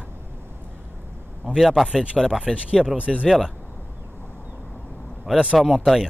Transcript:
Vamos virar pra frente, olha pra frente aqui, ó, pra vocês verem lá. Olha só a montanha.